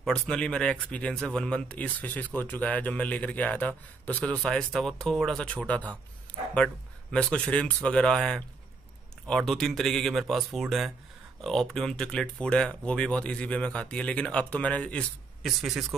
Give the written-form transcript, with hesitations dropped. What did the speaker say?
Personally मेरा experience है 1 month इस फिशेस को हो चुका है। जब मैं लेकर के आया था तो इसका जो साइज़ था वो थोड़ा सा छोटा था, बट मैं इसको श्रिम्प्स वगैरह हैं और 2-3 तरीके के मेरे पास फूड हैं, optimum chocolate food है, वो भी बहुत ईजी वे में खाती है। लेकिन अब तो मैंने इस फिशेस को